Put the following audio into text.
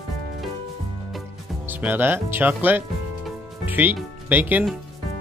Smell that? Chocolate, treat, bacon.